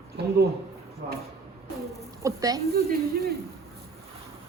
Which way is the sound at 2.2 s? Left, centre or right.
Centre.